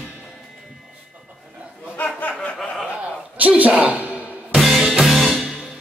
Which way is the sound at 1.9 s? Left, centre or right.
Left.